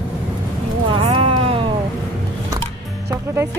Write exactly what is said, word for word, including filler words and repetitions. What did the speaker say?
Wow, chocolate ice.